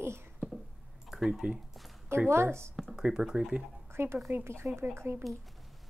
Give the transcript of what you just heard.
Creepy. Creeper. It was. Creeper creepy. Creeper creepy, creeper creepy.